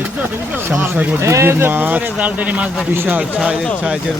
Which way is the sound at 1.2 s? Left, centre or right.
Right.